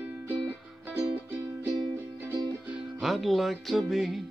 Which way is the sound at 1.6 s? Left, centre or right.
Right.